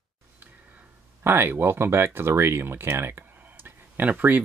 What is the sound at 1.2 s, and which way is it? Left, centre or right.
Speech, right.